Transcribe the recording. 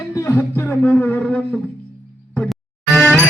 ಹತ್ತಿರ ಮೂರು ವರವನ್ನು.